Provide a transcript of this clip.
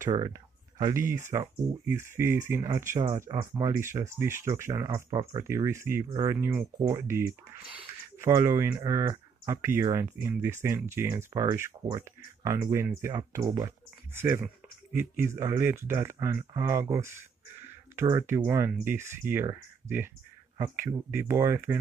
3rd. Alisa, who is facing a charge of malicious destruction of property, received her new court date following her appearance in the St. James Parish Court on Wednesday, October 7. It is alleged that on August 31 this year, the boyfriend